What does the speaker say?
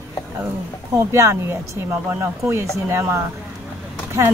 ဖော်ပြနေတဲ့အချိန်မှာပေါ့နော်ကိုယ့်ရဲ့ရင်ထဲမှာခံ